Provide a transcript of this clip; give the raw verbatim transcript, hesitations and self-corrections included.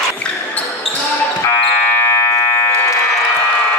(no speech)